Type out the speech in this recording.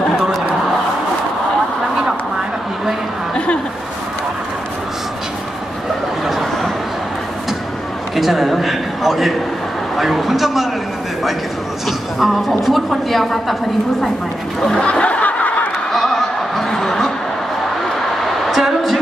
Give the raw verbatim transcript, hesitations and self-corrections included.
떨어지는 거. แล้วมีดอกไม้แบบนี้ด้วยไงคะ 괜찮아요? 어, 예. 아, 이거 혼잣말을 했는데 마이크 들어서. อ๋อผมพูดคนเดียวครับแต่พอดีพูดใส่ไมค์ 아, 아, 아, 방송이 좋았나? 자, 여러분.